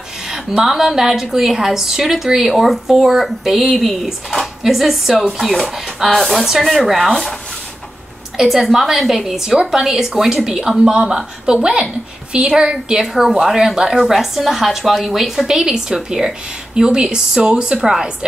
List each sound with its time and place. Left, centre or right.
0.3 s a woman's voice: centre
8.4 s a woman's voice: centre